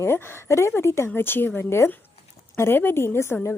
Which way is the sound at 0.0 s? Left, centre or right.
Left.